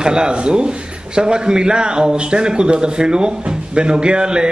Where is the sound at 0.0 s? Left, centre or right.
Right.